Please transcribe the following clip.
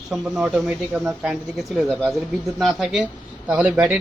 সম্পূর্ণ অটোমেটিক আপনার কারেন্টের দিকে চলে যাবে। আর যদি বিদ্যুৎ না থাকে তাহলে ব্যাটারি।